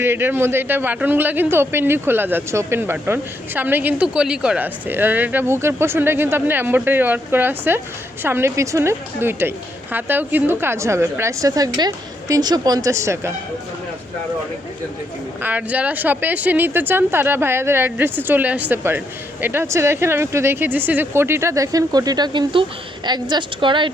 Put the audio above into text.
রেডের মধ্যে এটা বাটনগুলো কিন্তু ওপেনলি খোলা যাচ্ছে, ওপেন বাটন। সামনে কিন্তু কলি করা আছে। আর এটা বুকের পোর্শনটা কিন্তু আপনি এমব্রয়ডারি ওয়ার্ক করা আছে, সামনে পিছনে দুইটাই। হাতাও কিন্তু কাজ হবে। প্রাইসটা থাকবে 350 টাকা। আর যারা শপে এসে নিতে চান তারা ভাইয়াদের অ্যাড্রেসে চলে আসতে পারেন। এটা হচ্ছে দেখেন, আমি একটু দেখিয়ে দিচ্ছি যে কোটিটা দেখেন, কোটিটা কিন্তু অ্যাডজাস্ট করা।